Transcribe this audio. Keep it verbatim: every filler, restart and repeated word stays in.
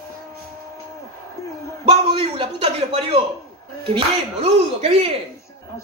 ¡Vamos, Dibu, la puta que los parió! ¡Qué bien, boludo, qué bien!